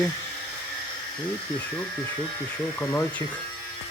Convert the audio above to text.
І пішов, пішов, пішов канальчик.